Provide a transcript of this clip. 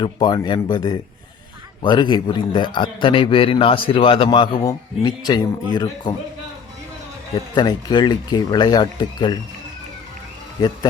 இருப்பான் என்பது வருகை புரிந்த அத்தனை பேரின் ஆசீர்வாதமாகவும் நிச்சயம் இருக்கும். எத்தனை கேளிக்கை விளையாட்டுக்கள், எத்தனை.